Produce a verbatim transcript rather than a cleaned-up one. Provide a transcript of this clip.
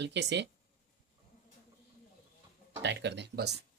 हल्के से टाइट कर दें, बस।